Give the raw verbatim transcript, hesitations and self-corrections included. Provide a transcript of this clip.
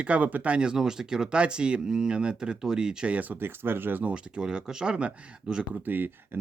Цікаве питання, знову ж таки, ротації м, на території ЧАЕС, от як стверджує знову ж таки Ольга Кошарна, дуже крутий.